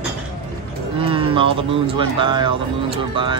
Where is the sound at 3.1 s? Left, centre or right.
Centre.